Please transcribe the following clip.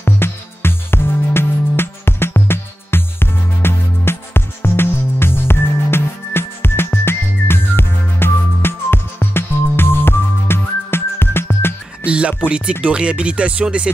La politique de réhabilitation de ces